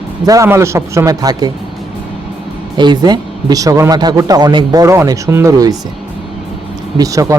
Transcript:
যারা আমার সবসময় থাকে। এই যে বিশ্বকর্মা ঠাকুরটা অনেক বড়, অনেক সুন্দর হয়েছে। বিশ্বকর্মা।